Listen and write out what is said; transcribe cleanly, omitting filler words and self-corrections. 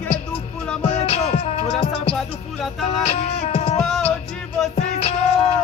É do fura moletom, fura safado, fura talarico, aonde vocês estão?